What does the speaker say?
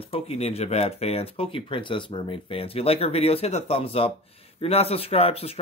Poke Ninja Bat fans, Poke Princess Mermaid fans. If you like our videos, hit the thumbs up. If you're not subscribed, subscribe.